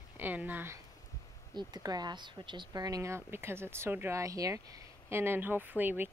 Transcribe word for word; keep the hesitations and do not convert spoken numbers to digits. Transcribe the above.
And uh, eat the grass, which is burning up because it's so dry here. And then hopefully we